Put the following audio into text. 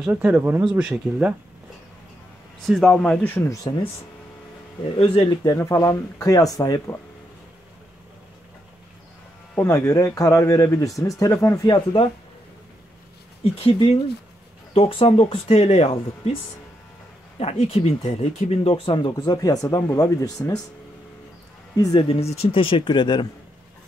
Telefonumuz bu şekilde. Siz de almayı düşünürseniz özelliklerini falan kıyaslayıp ona göre karar verebilirsiniz. Telefonun fiyatı da 2099 TL'ye aldık biz. Yani 2000 TL, 2099'a piyasadan bulabilirsiniz. İzlediğiniz için teşekkür ederim.